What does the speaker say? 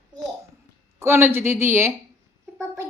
कोणाची दीदी आहे? पप्पा.